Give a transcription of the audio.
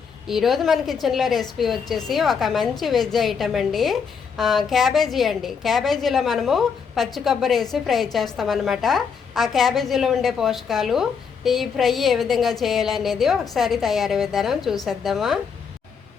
ఈరోజు మన కిచెన్లో రెసిపీ వచ్చేసి ఒక మంచి వెజ్ ఐటమ్ అండి, క్యాబేజీ అండి. క్యాబేజీలో మనము పచ్చి కొబ్బరి వేసి ఫ్రై చేస్తామన్నమాట. ఆ క్యాబేజీలో ఉండే పోషకాలు, ఈ ఫ్రై ఏ విధంగా చేయాలనేది ఒకసారి తయారీ విధానం చూసేద్దామా.